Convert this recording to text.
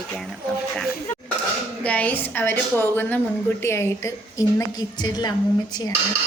നമുക്ക് കാണാം. ഗൈസ്, അവർ പോകുന്ന മുൻകൂട്ടിയായിട്ട് ഇന്ന് കിച്ചണിൽ അമ്മൂമ്മച്ചിയാണ്.